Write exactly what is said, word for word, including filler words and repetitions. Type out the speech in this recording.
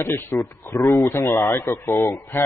ที่สุดครูทั้งหลายก็โกงแพ